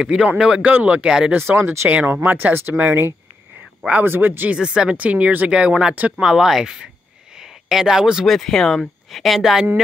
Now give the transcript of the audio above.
If you don't know it, go look at it. It's on the channel, my testimony. Where I was with Jesus 17 years ago when I took my life. And I was with him. And I know.